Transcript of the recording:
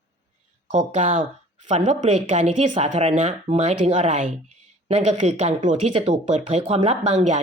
ข้อ 9 ฝันว่าเปลือยกายในที่สาธารณะหมายถึงอะไร นั่นก็คือการกลัวที่จะถูกเปิดเผยความลับบางอย่าง